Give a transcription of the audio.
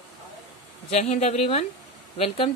Jai Hind everyone. Welcome.